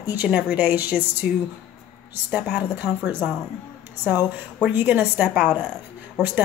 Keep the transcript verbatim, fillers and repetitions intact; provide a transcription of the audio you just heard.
each and every day is just to step out of the comfort zone. So what are you gonna step out of or step